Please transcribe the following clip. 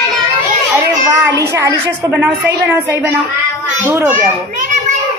अरे वाह अलीशा, अलीशा इसको बनाओ, सही बनाओ, सही बनाओ, दूर हो गया वो।